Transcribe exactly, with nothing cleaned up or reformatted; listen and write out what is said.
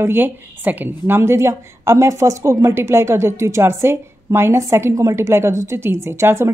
और ये सेकंड नाम दे दिया। अब मैं फर्स्ट को मल्टीप्लाई कर देती हूँ चार से, माइनस सेकंड को मल्टीप्लाई कर देती हूँ तीन से, चार से।